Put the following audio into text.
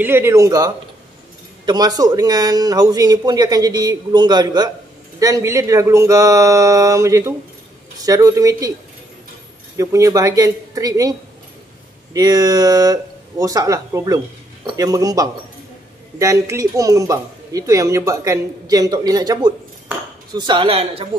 Bila dia longgar, termasuk dengan housing ni pun dia akan jadi longgar juga. Dan bila dia dah longgar macam tu, secara automatik dia punya bahagian trip ni dia rosak lah, problem. Dia mengembang dan klip pun mengembang. Itu yang menyebabkan jam tak boleh nak cabut. Susah lah nak cabut.